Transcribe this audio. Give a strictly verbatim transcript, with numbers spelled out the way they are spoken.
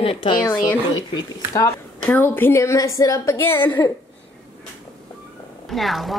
It does alien. Look really creepy. Stop. I hope he didn't mess it up again. Now.